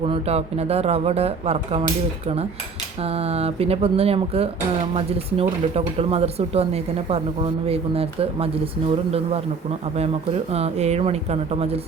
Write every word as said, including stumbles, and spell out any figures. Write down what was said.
കേട്ടോ. പിന്നെ അത് റവ വറക്കാൻ വേണ്ടി വെക്കുകയാണ്. പിന്നെ ഇപ്പോൾ ഇന്ന് നമുക്ക് മജ്ലിസുന്നൂറുണ്ട് കേട്ടോ. കുട്ടികൾ മദ്രസ വിട്ട് വന്നേക്കന്നെ പറഞ്ഞിരിക്കണു, ഇന്ന് വൈകുന്നേരത്ത് മജ്ലിസുന്നൂറുണ്ടെന്ന് പറഞ്ഞിരിക്കണു. അപ്പോൾ നമുക്കൊരു ഏഴ് മണിക്കാണ് കേട്ടോ മജ്ലിസ്.